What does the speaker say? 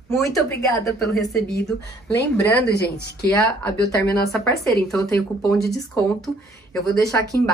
Muito obrigada pelo recebido. Lembrando, gente, que a Biotherm é nossa parceira, então eu tenho cupom de desconto. Eu vou deixar aqui embaixo.